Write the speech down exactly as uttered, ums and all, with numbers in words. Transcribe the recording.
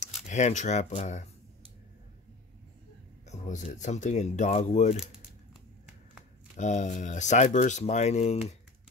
Hand trap, uh, what was it? Something in Dogwood. Uh, Cyberse Mining.